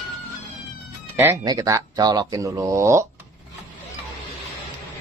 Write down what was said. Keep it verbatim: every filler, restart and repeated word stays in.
Oke, ini kita colokin dulu.